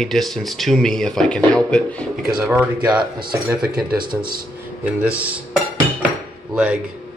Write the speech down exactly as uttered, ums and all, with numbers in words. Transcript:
Distance to me if I can help it, because I've already got a significant distance in this leg.